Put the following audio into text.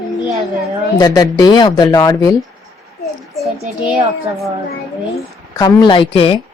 Be aware that the day of the Lord will that the day of the Lord will come like a